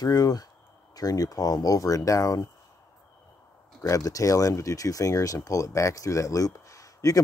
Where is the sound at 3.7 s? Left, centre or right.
Left.